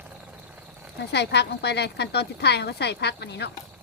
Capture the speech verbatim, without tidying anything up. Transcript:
ใส่ผักลงไปเลยขั้นตอนสุดท้ายเราก็ใส่ผักอันนี้เนาะ